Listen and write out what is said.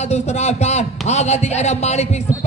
Satu serahkan. Angkat tinggi ada Malik.